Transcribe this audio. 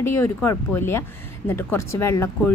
ഒരു കുഴപ്പമില്ല. എന്നിട്ട് കുറച്ച് വെള്ളമൊക്കെ.